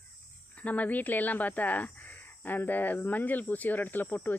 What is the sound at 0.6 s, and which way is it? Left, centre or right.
Speech, left.